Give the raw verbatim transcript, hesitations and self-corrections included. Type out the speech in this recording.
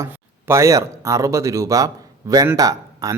പയർ അറുപത് രൂപ, വെണ്ട.